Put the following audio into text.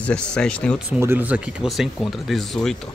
17, tem outros modelos aqui que você encontra, 18, ó.